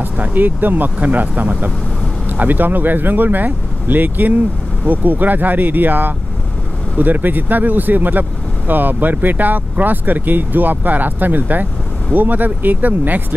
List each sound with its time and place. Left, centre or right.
0.0 s speech: right